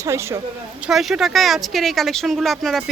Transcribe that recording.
600 টাকায় আজকের এই কালেকশনগুলো আপনারা।